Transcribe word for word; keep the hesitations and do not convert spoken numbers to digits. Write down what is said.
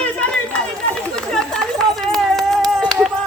তালি, তালি, তালি, তালি হবে।